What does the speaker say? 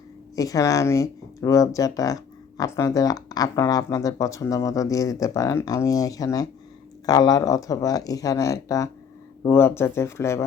এখানে আমি রুহআফজাটা আপনারা আপনাদের পছন্দ মতো দিয়ে দিতে পারেন। আমি এখানে কালার অথবা এখানে একটা রুহআফজাতে ফ্লেভার।